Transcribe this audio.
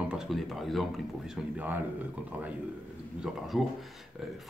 Parce qu'on est par exemple une profession libérale, qu'on travaille 12 heures par jour, il